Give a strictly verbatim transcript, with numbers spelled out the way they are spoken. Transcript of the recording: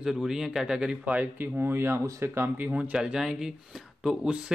ज़रूरी हैं, category five की हों या उससे कम की हों चल जाएंगी। तो उससे।